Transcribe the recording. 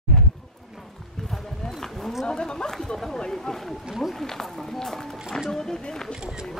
だからマスク取った方がいい。自動で全部。